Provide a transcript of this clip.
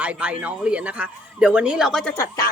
ใบน้องเรียนนะคะ เดี๋ยววันนี้เราก็จะจัดการ